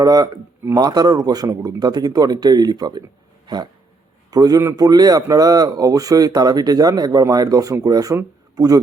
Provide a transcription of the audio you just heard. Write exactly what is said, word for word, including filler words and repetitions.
মা তারার উপাসনা করুন, তাতে কিন্তু অনেকটাই রিলিফ পাবেন। হ্যাঁ, প্রয়োজন পড়লে আপনারা অবশ্যই তারাপীঠে যান, একবার মায়ের দর্শন করে আসুন, পুজো।